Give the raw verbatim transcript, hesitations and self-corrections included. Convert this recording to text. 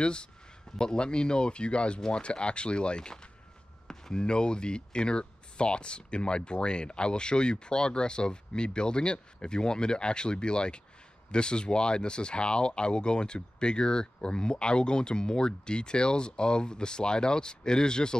But let me know if you guys want to actually like know the inner thoughts in my brain. I will show you progress of me building it. If you want me to actually be like, this is why and this is how, I will go into bigger or I will go into more details of the slide outs. It is just a